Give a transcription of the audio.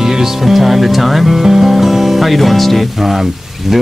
Use from time to time. How you doing, Steve? I'm